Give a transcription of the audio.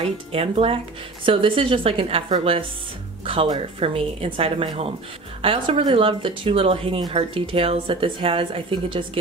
White and black. So this is just like an effortless color for me inside of my home. I also really love the two little hanging heart details that this has. I think it just